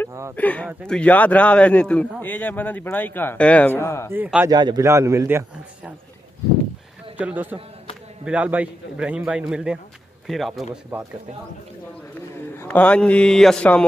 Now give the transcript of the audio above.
तू याद रहा वैसे तू। ये जे बंदा दी बनाई कर। आजा आजा, बिलाल मिलते हैं। चलो दोस्तों, बिलाल भाई, इब्राहिम भाई मिलते हैं, फिर आप लोगों से बात करते हैं। हाँ जी, अस्सलाम।